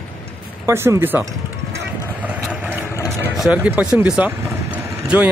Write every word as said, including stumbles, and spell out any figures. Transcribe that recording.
पश्चिम दिशा, शहर की पश्चिम दिशा जो।